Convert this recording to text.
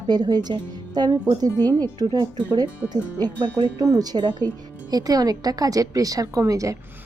বের হয়ে যায়। তাই আমি প্রতিদিন একটু না একটু করে প্রতিদিন একবার করে একটু মুছে রাখি, এতে অনেকটা কাজের প্রেশার কমে যায়।